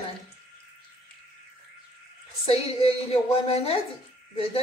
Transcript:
Ixṣṣa yili ɣ waman-ad beɛda.